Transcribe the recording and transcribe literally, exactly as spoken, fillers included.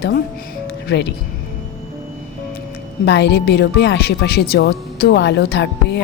একদম রেডি। বাইরে বেরোবে, আশেপাশে যত আলো থাকবে।